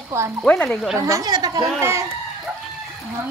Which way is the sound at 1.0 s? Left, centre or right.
Right.